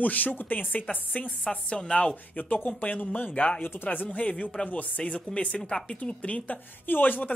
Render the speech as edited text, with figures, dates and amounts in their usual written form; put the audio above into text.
Mushoku Tensei tá sensacional. Eu tô acompanhando o mangá, eu tô trazendo um review pra vocês. Eu comecei no capítulo 30 e hoje vou trazer